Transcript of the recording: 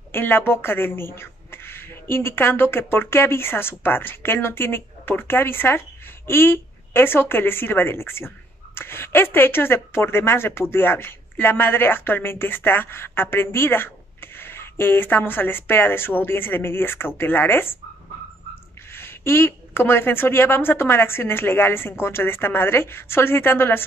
En la boca del niño, indicando que por qué avisa a su padre, que él no tiene por qué avisar y eso que le sirva de lección. Este hecho es por demás repudiable. La madre actualmente está aprendida. Estamos a la espera de su audiencia de medidas cautelares. Y como Defensoría vamos a tomar acciones legales en contra de esta madre, solicitando la